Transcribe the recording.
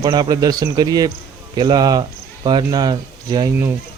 પણ આપણે દર્શન કરીએ. પહેલાં બહારના જે અહીંનું.